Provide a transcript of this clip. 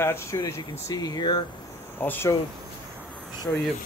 Attached to it, as you can see here. I'll show you.